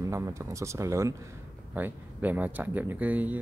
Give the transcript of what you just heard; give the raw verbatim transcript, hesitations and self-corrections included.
năm cho công suất rất là lớn. Đấy, để mà trải nghiệm những cái.